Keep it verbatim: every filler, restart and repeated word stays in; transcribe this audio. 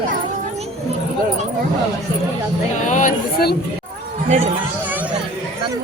ಬಿಸಿಲು. ನಡ್ರಿ.